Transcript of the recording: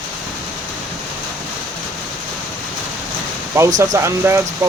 पावसाचा अंदाज.